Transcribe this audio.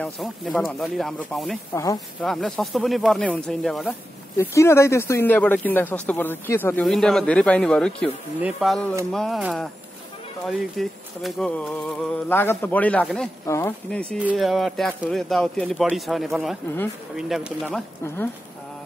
ल्याउँछौँ, नेपालभन्दा अलि राम्रो पाउने र हामीलाई सस्तो पनि पर्ने हुन्छ इन्डियाबाट। ए किन दाइ त्यस्तो इन्डियाबाट किन्दा सस्तो पर्छ, के छ त्यो? इन्डियामा धेरै पाइने भएर के हो? नेपालमा अलिकति तपाईँको लागत त बढी लाग्ने, किनकि अब ट्याक्सहरू यताउति अलिक बढी छ नेपालमा अब इन्डियाको तुलनामा।